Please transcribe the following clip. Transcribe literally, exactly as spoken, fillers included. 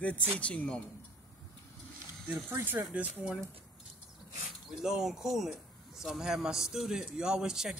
Good teaching moment. Did a pre-trip this morning. We low on coolant, so I'm gonna have my student, you always check.